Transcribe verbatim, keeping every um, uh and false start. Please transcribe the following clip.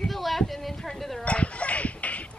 To the left and then turn to the right.